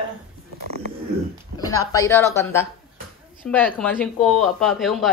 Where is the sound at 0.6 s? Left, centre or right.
Right.